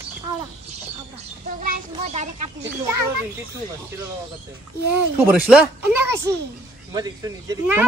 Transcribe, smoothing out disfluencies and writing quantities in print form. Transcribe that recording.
তো গাইছ, মই ডাইৰেক্ট কাটি দিলো। থু বৰিছলা? এনে কৈছি। মই দেখিছো, নিজে।